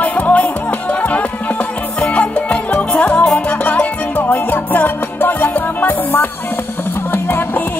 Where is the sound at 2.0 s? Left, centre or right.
Centre.